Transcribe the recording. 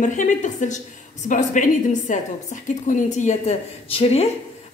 مرحي ما يتغسلش، 77 يد مساتو. بصح كي تكوني نتيا تشريه.